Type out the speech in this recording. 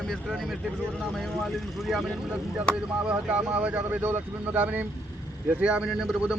યસ્કરણીમ સુવર્ણામહેમાલિનીમ સૂર્યામિનીમ Lakshmi જાતવેદમાવહ કામાવહ જાતવેદો લક્ષ્મીમ ગામિનીમ યસ્યામિનીમ પ્રબુદમ.